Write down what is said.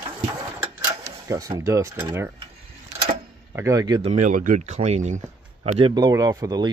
Got some dust in there. I gotta give the mill a good cleaning. I did blow it off with a leaf.